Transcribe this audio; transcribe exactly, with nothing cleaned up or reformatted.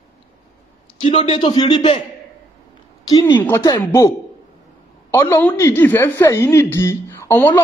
Kí ló dé tó fi rí bẹ́ẹ̀? Kí ni nǹkan tẹ̀ ń bò? Ọlọ́run dìídì fẹ́ fẹ̀ yín nídìí àwọn.